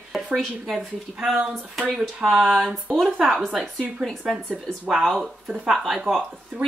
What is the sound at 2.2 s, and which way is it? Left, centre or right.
Speech, centre.